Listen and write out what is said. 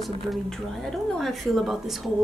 Also very dry. I don't know how I feel about this whole